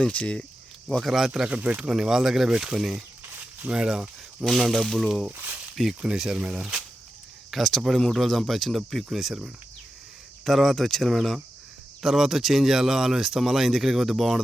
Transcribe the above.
నుంచి ఒక రాత్రి అక్కడ పెట్టుకొని వాళ్ళ దగ్గరే పెట్టుకొని మేడం ఉన్న డబ్బులు పీక్కునేశారు మేడం. కష్టపడి 3 రోజులు సంపాదించిన డబ్బు పీక్కునేశారు మేడం. తర్వాత వచ్చాను మేడం. తర్వాత వచ్చి ఏం చేయాలో ఆలోచిస్తాం, మళ్ళీ ఆయన దగ్గరికి పోతే బాగుండదు.